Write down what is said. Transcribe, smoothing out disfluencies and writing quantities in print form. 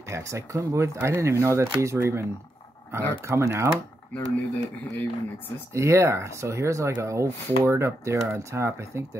Packs. I couldn't believe, I didn't even know that these were even coming out. Never knew they even existed. Yeah, so here's like an old Ford up there on top. I think.